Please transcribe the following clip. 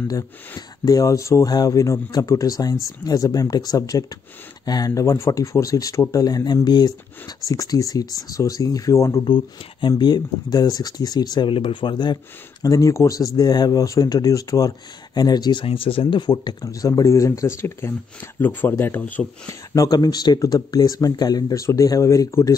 And they also have, computer science as a MTech subject, and 144 seats total, and MBA 60 seats. So see, if you want to do MBA, there are 60 seats available for that. And the new courses they have also introduced for energy sciences and the food technology. Somebody who is interested can look for that also. Now coming straight to the placement calendar. So they have a very good